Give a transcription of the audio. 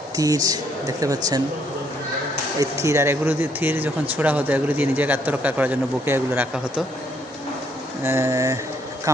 তীর দেখতে পাচ্ছেন, এই তীর আর এগুলো দিয়ে তীর যখন ছোড়া হতো, এগুলো দিয়ে নিজেকে আত্মরক্ষা করার জন্য বুকে এগুলো রাখা হতো।